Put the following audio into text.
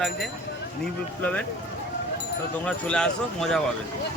লাগছে নিউ বিপ্লবের। তো তোমরা চলে আসো, মজা পাবে।